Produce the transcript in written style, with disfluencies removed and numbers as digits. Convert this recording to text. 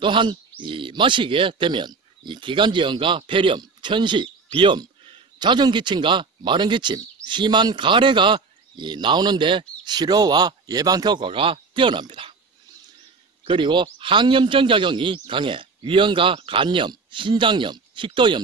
또한 마시게 되면 기관지염과 폐렴, 천식, 비염, 잦은 기침과 마른 기침, 심한 가래가 나오는데 치료와 예방 효과가 뛰어납니다. 그리고 항염증 작용이 강해 위염과 간염, 신장염, 식도염.